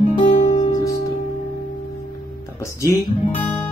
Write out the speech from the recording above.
C sus 2. Tapos G.